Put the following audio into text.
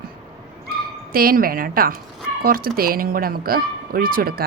തേൻ വേണം കേട്ടോ. കുറച്ച് തേനും കൂടെ നമുക്ക് ഒഴിച്ചു കൊടുക്കാം.